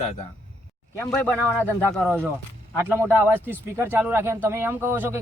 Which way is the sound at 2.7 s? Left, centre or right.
Centre.